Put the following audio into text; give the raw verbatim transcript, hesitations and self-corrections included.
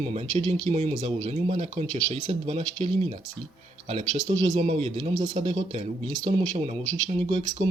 Momencie dzięki mojemu założeniu ma na koncie sześćset dwanaście eliminacji, ale przez to, że złamał jedyną zasadę hotelu, Winston musiał nałożyć na niego ekskomunikę.